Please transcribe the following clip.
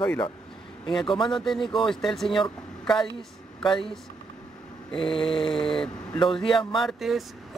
Águila? En el comando técnico está el señor Cádiz. Los días martes,